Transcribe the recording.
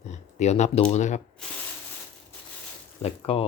เดี๋ยวนับดูนะครับ แล้วก็